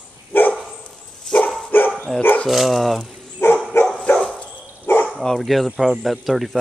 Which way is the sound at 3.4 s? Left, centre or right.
Left.